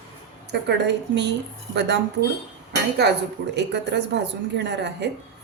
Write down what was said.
तर कढईत मी बदाम पूड आणि काजू पूड एकत्रच भाजून घेणार आहेत.